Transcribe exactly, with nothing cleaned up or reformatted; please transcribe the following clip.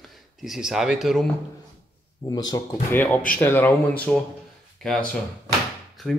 Das ist auch wiederum, wo man sagt, okay, Abstellraum und so. Gell, also.